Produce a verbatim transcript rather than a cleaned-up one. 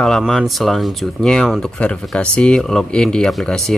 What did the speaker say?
Halaman selanjutnya untuk verifikasi login di aplikasi.